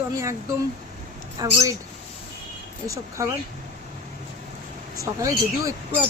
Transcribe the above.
আমি একদম অ্যাভয়েড এইসব খাবার। সকালে যদিও একটু।